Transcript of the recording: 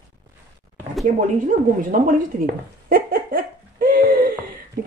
Aqui é bolinho de legumes, não bolinho de trigo.